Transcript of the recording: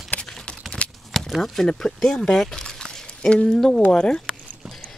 And I'm finna put them back in the water.